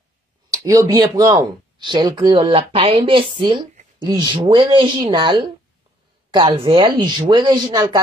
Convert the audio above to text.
Yo byen pran w. Shell Kreyòl la pa enbesil, li jwe Reginald Calvaire, li jwe Reginald.